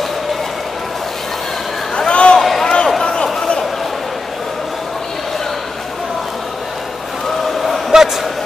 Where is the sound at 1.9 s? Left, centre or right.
Left.